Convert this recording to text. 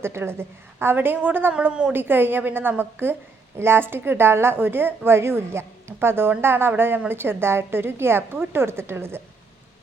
കൊടുത്തിട്ടുള്ളത്. അവിടെയും കൂടെ നമ്മൾ മൂടിക്കഴിഞ്ഞാൽ പിന്നെ നമുക്ക് ഇലാസ്റ്റിക് ഇടാനുള്ള ഒരു വഴിയുമില്ല. അപ്പോൾ അതുകൊണ്ടാണ് അവിടെ നമ്മൾ ചെറുതായിട്ടൊരു ഗ്യാപ്പ് വിട്ട് കൊടുത്തിട്ടുള്ളത്.